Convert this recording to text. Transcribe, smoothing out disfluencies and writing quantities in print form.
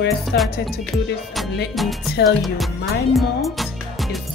I started to do this, and let me tell you, my mouth is